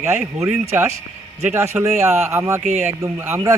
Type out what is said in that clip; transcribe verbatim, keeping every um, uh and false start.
হরিণ চাষ, যেটা আসলে আহ, আমাকে একদম আমরা।